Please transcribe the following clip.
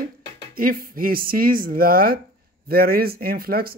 If he sees that there is influx.